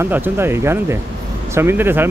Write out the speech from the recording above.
한다 어쩐다 얘기하는데 서민들의 삶.